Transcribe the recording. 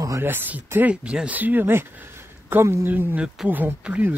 La cité, bien sûr, mais comme nous ne pouvons plus nous